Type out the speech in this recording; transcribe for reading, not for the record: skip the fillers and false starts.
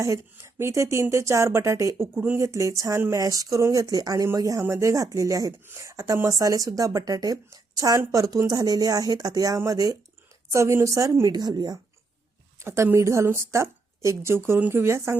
आहेत. मी इथे 3 ते 4 बटाटे उकडून घेतले, छान मॅश करून घेतले आणि मग ह्यामध्ये घातलेले आहेत. आता मसालेसुद्धा बटाटे छान परतून झालेले आहेत. आता यामध्ये चवीनुसार मीठ घालूया. आता मीठ घालून सुद्धा एकजीव करून घेऊया.